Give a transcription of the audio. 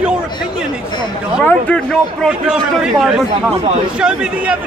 Your opinion it's from God. Where did your Protestant Bible come? Show me the evidence.